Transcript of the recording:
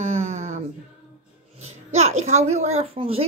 Ja, ik hou heel erg van